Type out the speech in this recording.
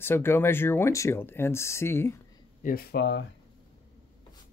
So go measure your windshield and see if